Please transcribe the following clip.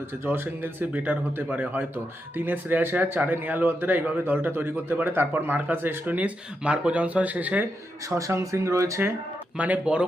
রয়েছে, Josh ইঙ্গেলসই better হতে পারে হয়তো। 3-এ শ্রেয়াস আয়ার, 4-এ নেহাল ওয়াধেরা, এইভাবে দলটা তৈরি করতে পারে। তারপর মার্কাস স্টোনিস, মার্কো জনসন, শেষে শশাঙ্ক সিং রয়েছে। মানে বড়।